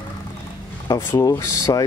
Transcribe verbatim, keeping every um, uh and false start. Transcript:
A flor sai.